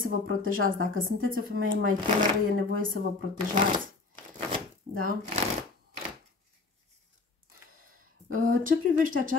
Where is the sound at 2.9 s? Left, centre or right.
Right.